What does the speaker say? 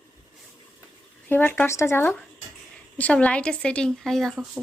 এবার টর্চটা জ্বালাও। এসব লাইটের সেটিং, এই দেখো।